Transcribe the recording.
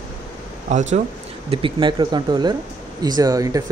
Also, the PIC microcontroller is a interface.